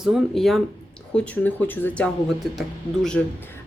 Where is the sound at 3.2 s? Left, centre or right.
Centre.